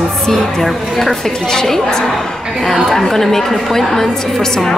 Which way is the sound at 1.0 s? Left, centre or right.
Centre.